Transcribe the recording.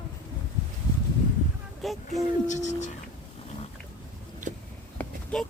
깨끔.